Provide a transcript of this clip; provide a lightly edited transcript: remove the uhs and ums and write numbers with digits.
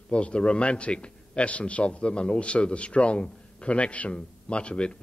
Was the romantic essence of them and also the strong connection, much of it,